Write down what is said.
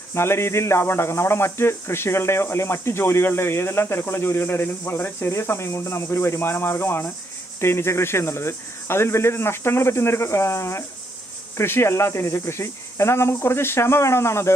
നല്ല രീതിയിൽ ലാഭം ഉണ്ടാക്കാം. നമ്മുടെ മറ്റ് കൃഷികളുടെയോ അല്ലെങ്കിൽ മറ്റ് ജോലികളുടെയോ ഏതെല്ലാം തിരക്കുള്ള ജോലികളുടെ ഇടയിലും വളരെ ചെറിയ സമയം കൊണ്ട് നമുക്കൊരു വരുമാന മാർഗമാണ് തേനീച്ച കൃഷി എന്നുള്ളത്. അതിൽ വലിയൊരു നഷ്ടങ്ങൾ പറ്റുന്നൊരു കൃഷിയല്ല തേനീച്ച കൃഷി. എന്നാൽ നമുക്ക് കുറച്ച് ക്ഷമ വേണമെന്നാണ്.